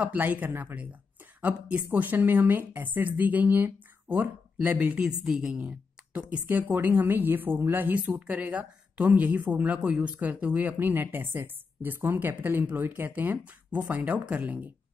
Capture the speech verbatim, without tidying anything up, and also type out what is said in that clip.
Apply करना पड़ेगा। अब इस क्वेश्चन में हमें एसेट्स दी गई हैं और लायबिलिटीज दी गई हैं, तो इसके अकॉर्डिंग हमें ये फॉर्मूला ही सूट करेगा। तो हम यही फॉर्मूला को यूज करते हुए अपनी नेट एसेट्स, जिसको हम कैपिटल एम्प्लॉयड कहते हैं, वो फाइंड आउट कर लेंगे।